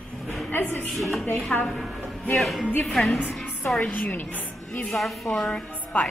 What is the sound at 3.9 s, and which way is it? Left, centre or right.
Speech, left.